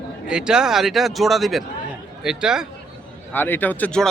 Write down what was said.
এটা আর এটা জোড়া দিবেন? এটা আর এটা হচ্ছে জোড়া।